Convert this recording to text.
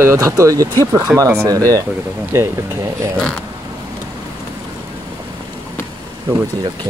여기다 또 이게 테이프를 감아놨어요. 예. 거기다가. 예, 이렇게. 예. 그리고 이제 이렇게.